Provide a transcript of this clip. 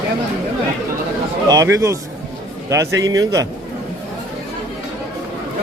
Afiyet olsun. Daha sen yemiyorsun da.